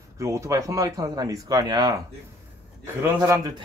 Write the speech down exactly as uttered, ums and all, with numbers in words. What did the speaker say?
그리고 오토바이 험하게 타는 사람이 있을 거 아니야. 예. 그런 사람들.